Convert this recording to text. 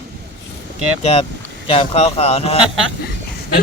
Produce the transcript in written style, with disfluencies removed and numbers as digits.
เก็บ แกบข้าวขาวนะครับ.